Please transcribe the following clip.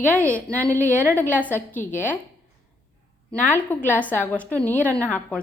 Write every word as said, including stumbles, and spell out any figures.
ಈಗ ನಾನಿಲ್ಲಿ ಎರಡು ಗ್ಲಾಸ್ ಅಕ್ಕಿಗೆ ನಾಲ್ಕು ಗ್ಲಾಸ್ ಆಗುವಷ್ಟು ನೀರನ್ನು ಹಾಕ್ಕೊಳ್ತೀನಿ.